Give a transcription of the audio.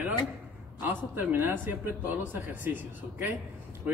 Vamos a terminar siempre todos los ejercicios, ¿ok?